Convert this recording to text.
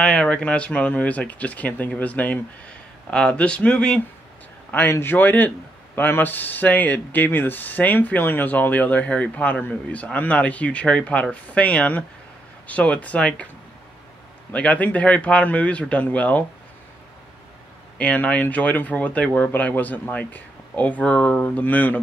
I recognize from other movies. I just can't think of his name. This movie, I enjoyed it, but I must say it gave me the same feeling as all the other Harry Potter movies. I'm not a huge Harry Potter fan, so it's like I think the Harry Potter movies were done well, and I enjoyed them for what they were, but I wasn't like over the moon.